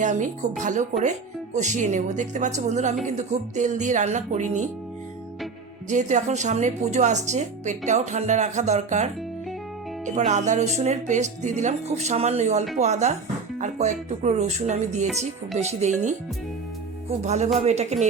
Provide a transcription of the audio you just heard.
আমি খুব ভালো করে কষিয়ে নেব। দেখতে পাচ্ছ বন্ধুরা, আমি কিন্তু খুব তেল দিয়ে রান্না করিনি, যেহেতু এখন সামনে পুজো আসছে, পেটটাও ঠান্ডা রাখা দরকার। এবার আদা রসুনের পেস্ট দিয়ে দিলাম, খুব সামান্যই অল্প আদা আর কয়েক টুকরো রসুন আমি দিয়েছি, খুব বেশি দেইনি। খুব ভালোভাবে এটাকে।